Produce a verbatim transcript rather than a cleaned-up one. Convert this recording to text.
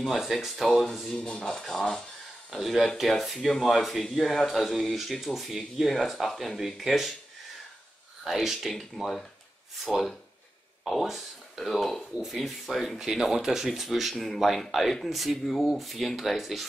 sechstausendsiebenhundert K. Also der, der vier mal vier Gigahertz, also hier steht so vier Gigahertz, acht Megabyte Cache, reicht, denke ich mal, voll aus. Also auf jeden Fall ein kleiner Unterschied zwischen meinem alten C P U vierunddreißig.